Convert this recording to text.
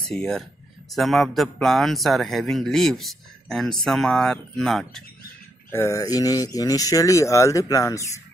Here some of the plants are having leaves and some are not. Initially all the plants